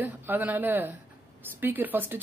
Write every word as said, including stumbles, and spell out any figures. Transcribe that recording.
அதனால் speaker first.